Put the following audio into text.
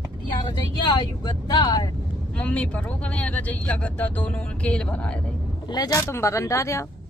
या रजैया आयु गद्दा है, मम्मी परो करें रजैया गद्दा दोनों खेल भराए रहे। ले जा तुम बरंडा रे।